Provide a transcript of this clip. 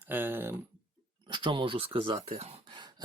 Що можу сказати?